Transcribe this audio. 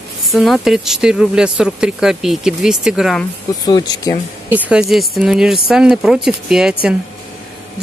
Цена 34 рубля 43 копейки, 200 грамм кусочки. Есть хозяйственный универсальный против пятен.